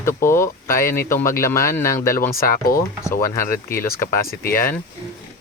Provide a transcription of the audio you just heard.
Ito po, kaya nitong maglaman ng dalawang sako. So 100 kilos capacity yan.